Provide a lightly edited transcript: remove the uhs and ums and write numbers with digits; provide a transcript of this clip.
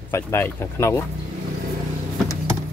សាច់ដែកខាងក្នុង។